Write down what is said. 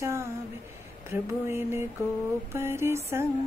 प्रभु इनको परसंग।